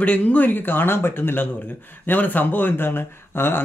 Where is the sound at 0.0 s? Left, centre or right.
Left.